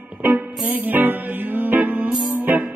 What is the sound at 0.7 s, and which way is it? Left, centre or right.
Music, right.